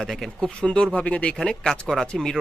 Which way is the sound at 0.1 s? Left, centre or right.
Centre.